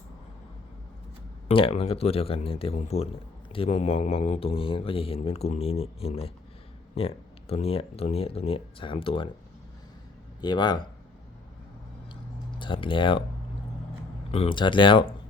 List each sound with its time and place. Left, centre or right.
1.5 s speech: left
10.4 s speech: centre
12.5 s speech: left
14.3 s speech: left